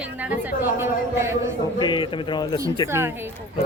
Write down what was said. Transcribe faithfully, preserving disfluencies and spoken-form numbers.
शेंगदाणा चटणी, तिळगुळ आहे. ओके, तर मित्रांनो, लसूण चटणी. आहे.